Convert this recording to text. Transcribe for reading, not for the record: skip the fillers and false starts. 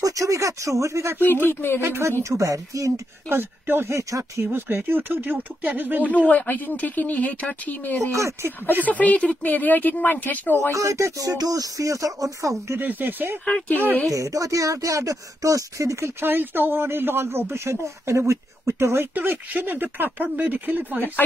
But sure, we got through it, We did, Mary. And it wasn't too bad at the end, because the old HRT was great. You took that as well. Oh, no, I didn't take any HRT, Mary. Oh, God, didn't I was afraid of it, Mary. I didn't want it. No, oh, God, those fears are unfounded, as they say. Are they? Are they? Oh, they are. Those clinical trials now are only all rubbish, and with the right direction and the proper medical advice.